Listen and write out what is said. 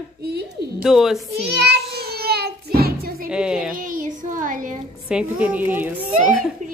Doces. Gente, eu sempre queria isso, olha. Sempre queria isso. Sempre.